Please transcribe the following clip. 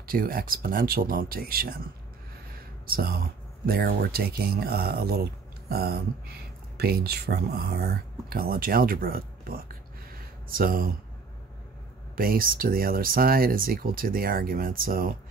To exponential notation. So there we're taking a little page from our college algebra book. So base to the other side is equal to the argument. So